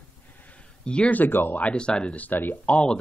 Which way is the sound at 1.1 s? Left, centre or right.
Left.